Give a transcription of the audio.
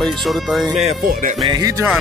Show the thing. Man, fuck that, man. He trying.